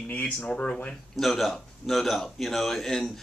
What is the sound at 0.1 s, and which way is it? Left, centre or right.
Speech, left.